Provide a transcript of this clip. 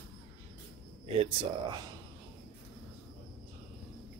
It's